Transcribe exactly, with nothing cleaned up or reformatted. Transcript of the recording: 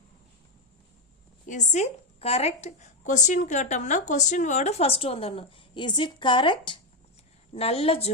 Is it correct? Question கேட்டோம்னா question word first வந்துடணும். Is it correct? நல்ல.